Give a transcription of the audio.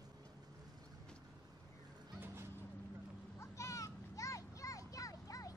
オッケー、よいよいよいよい。